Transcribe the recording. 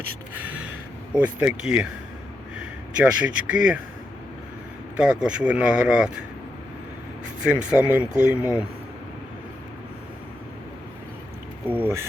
Ось такі чашечки, також виноград з цим самим клеймом. Ось.